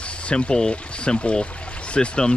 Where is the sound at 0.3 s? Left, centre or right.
Left.